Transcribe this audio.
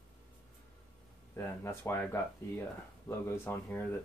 Then that's why I've got the logos on here that